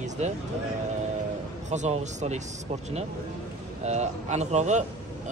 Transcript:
Qozog'istonlik sportchini, aniqrog'i.